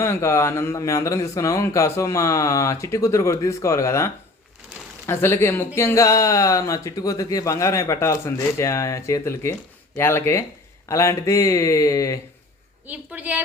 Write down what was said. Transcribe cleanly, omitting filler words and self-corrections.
ఇంకా మేమందరం తీసుకున్నాము. ఇంకా సో మా చిట్టి కూతురు కూడా తీసుకోవాలి కదా. అసలుకి ముఖ్యంగా నా చిట్టి కూతురికి బంగారమే పెట్టాల్సింది చేతులకి, ఏళ్ళకి. అలాంటిది ఇప్పుడు.